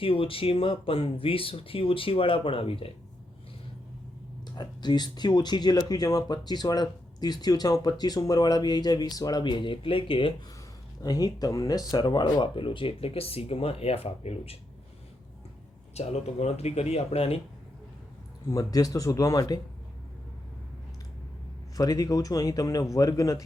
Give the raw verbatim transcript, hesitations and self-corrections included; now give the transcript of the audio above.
ઓછીમાં પન વીસથી ઓછીવાળા પણ આવી જાય. આ ત્રીસથી ઓછી જે લખ્યું છે એમાં પચીસવાળા, ત્રીસથી ઓછામાં પચીસ ઉંમરવાળા બી આવી જાય, વીસવાળા બી આવી જાય. એટલે કે અહીં તમને સરવાળો આપેલો છે, એટલે કે સિગ્મા એફ આપેલું છે. ચાલો, તો ગણતરી કરીએ આપણે આની મધ્યસ્થ શોધવા માટે. ફરીથી કહું છું, અહીં તમને વર્ગ નથી.